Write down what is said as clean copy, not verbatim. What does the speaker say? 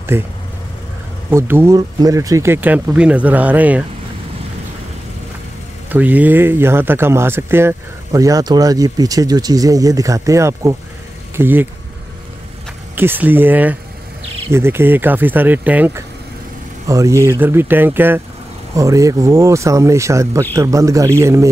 वो दूर मिलिट्री के कैंप भी नज़र आ रहे हैं। तो ये यहाँ तक हम आ सकते हैं। और यहाँ थोड़ा ये पीछे जो चीज़ें ये दिखाते हैं आपको कि ये किस लिए हैं। ये देखिए, ये काफ़ी सारे टैंक और ये इधर भी टैंक है और एक वो सामने शायद बख्तर बंद गाड़ी है इनमें।